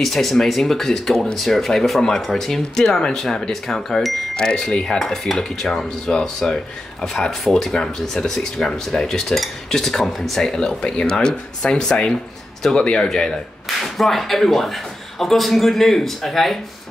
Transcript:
These taste amazing because it's golden syrup flavor from MyProtein. Did I mention I have a discount code? I actually had a few Lucky Charms as well, so I've had 40 grams instead of 60 grams today, just to compensate a little bit, you know? Same, same. Still got the OJ though. Right, everyone, I've got some good news, okay?